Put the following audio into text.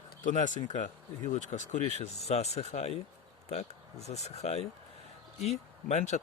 Тонесенька гілочка скоріше засихає, так, засихає, і менша.